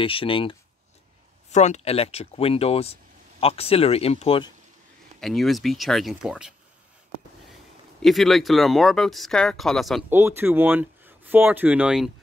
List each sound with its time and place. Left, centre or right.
0.0 s speech: left
5.2 s speech: centre
8.0 s speech: centre